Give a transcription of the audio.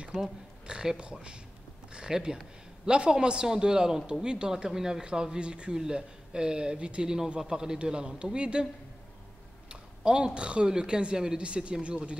Très proche. Très bien. La formation de l'allantoïde, on a terminé avec la vésicule vitelline, on va parler de l'allantoïde. Entre le 15e et le 17e jour du